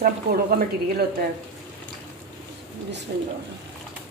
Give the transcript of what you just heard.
पकौड़ों का मटेरियल होता है। बिस्मिल्लाह।